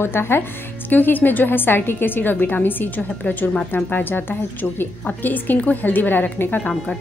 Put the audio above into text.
होता है, क्योंकि इसमें जो है साइट्रिक एसिड और विटामिन सी जो है प्रचुर मात्रा में पाया जाता है, जो कि आपकी स्किन को हेल्दी बनाए रखने का काम करता है।